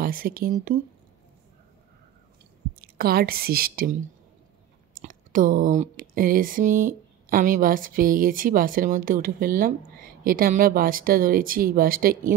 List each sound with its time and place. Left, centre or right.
0.0 s speech: right
2.8 s a woman's voice: right
5.0 s speech: right